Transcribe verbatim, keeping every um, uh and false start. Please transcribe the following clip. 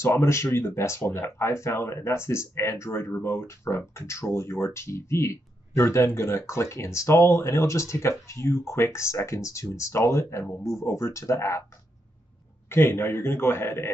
So I'm gonna show you the best one that I found, and that's this Android remote from Control Your T V. You're then gonna click install, and it'll just take a few quick seconds to install it, and we'll move over to the app. Okay, now you're gonna go ahead